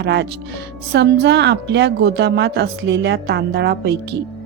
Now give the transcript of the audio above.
महाराज, समजा आपल्या गोदामात असलेल्या तांदळापैकी.